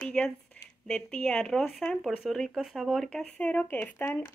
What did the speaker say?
de Tía Rosa por su rico sabor casero que están